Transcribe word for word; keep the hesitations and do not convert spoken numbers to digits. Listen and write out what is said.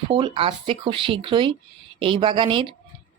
ফুল আসছে খুব শীঘ্রই এই বাগানের।